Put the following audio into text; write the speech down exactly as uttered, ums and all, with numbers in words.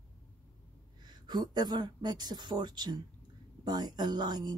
Whoever makes a fortune by a lying